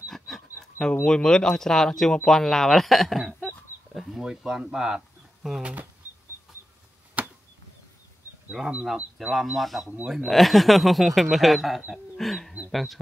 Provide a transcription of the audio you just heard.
ហើយ 60000 អស់ច្រើន អស់ជាង 1000 ដុល្លារបាត់។ 1000 បាត។ ច្រឡំ ច្រឡំមាត់ដល់ 60000។ 60000 តាំង។